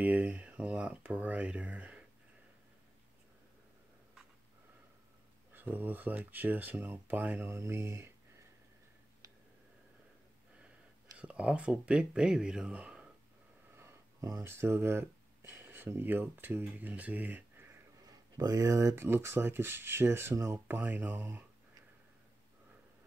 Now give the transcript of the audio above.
Be a lot brighter. So it looks like just an albino to me. It's an awful big baby though. I still got some yolk too, you can see. But yeah, that looks like it's just an albino.